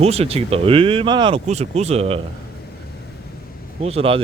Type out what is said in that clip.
구슬치기 또 얼마나 하노, 구슬 아주.